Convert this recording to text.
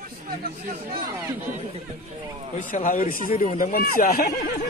ओइ साला ओरैसो जोदोंमोनदां मानसिया।